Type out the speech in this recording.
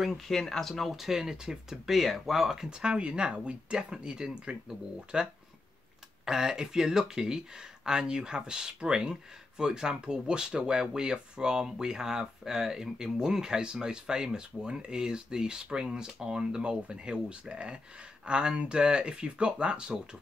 Drinking as an alternative to beer? Well, I can tell you now, we definitely didn't drink the water. If you're lucky and you have a spring, for example, Worcester, where we are from, we have, in one case, the most famous one is the springs on the Malvern Hills there. And if you've got that sort of